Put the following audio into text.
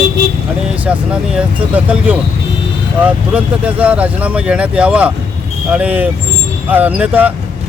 आणि शासनाने याचं दखल घेऊन तुरंत त्याचा राजीनामा घेण्यात यावा आणि अन्यथा.